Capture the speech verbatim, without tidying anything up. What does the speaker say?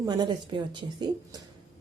మన రెసిపీ వచ్చేసి.